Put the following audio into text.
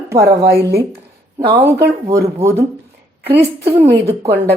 பரவாயில்லை, நாங்கள் ஒருபோதும் கிறிஸ்துவின் மீது கொண்ட